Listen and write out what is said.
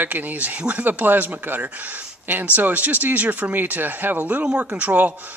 And easy with a plasma cutter. And so it's just easier for me to have a little more control.